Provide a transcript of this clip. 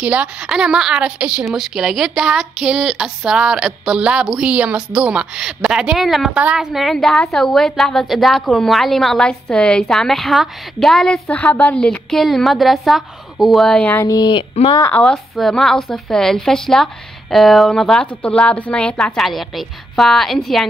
أنا ما أعرف إيش المشكلة، قلتها كل أسرار الطلاب وهي مصدومة. بعدين لما طلعت من عندها سويت لحظة إدراك، والمعلمة الله يسامحها قالت خبر للكل مدرسة، ويعني ما أوصف الفشلة ونظرات الطلاب، بس ما يطلع تعليقي. فأنت يعني.